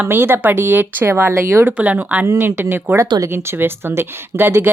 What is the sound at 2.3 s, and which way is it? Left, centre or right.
A woman's voice, right.